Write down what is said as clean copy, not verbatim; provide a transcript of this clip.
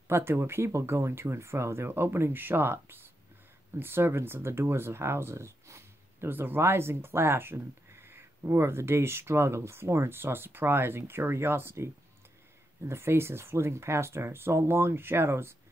But there were people going to and fro. There were opening shops and servants at the doors of houses. There was the rising clash and roar of the day's struggle. Florence saw surprise and curiosity in the faces flitting past her, saw long shadows.